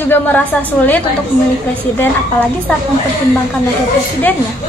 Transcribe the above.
Juga merasa sulit untuk memilih presiden, apalagi saat mempertimbangkan wakil presidennya.